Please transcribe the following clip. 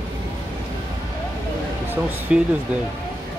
Aqui são os filhos dele.